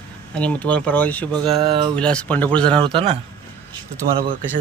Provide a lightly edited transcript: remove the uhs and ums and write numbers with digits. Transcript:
आणि मग तुम्हाला परवा दिवशी बघा विलास पंढरपूर जाणार होता ना, तर तुम्हाला बघा कशा.